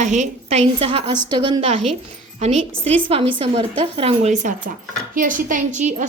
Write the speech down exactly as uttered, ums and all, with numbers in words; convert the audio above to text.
आहे. ताईंचा हा अष्टगंध आहे आणि श्री स्वामी समर्थ रांगोळी साचा. ही अशी ताईंची.